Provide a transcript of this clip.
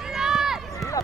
Seguila,